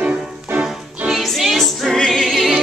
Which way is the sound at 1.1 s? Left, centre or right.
Centre.